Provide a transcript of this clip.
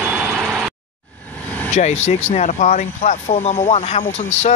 J6 now departing platform number 1, Hamilton.